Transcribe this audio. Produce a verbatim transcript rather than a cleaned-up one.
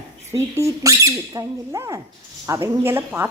Sweetie Tweety இருக்காங்கல்ல, அவங்கள.